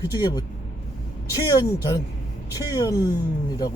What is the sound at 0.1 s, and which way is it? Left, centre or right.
Speech, centre.